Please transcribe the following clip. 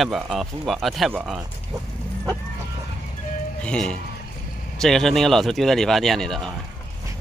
太保啊，福宝啊，太保啊，嘿嘿，这个是那个老头丢在理发店里的啊。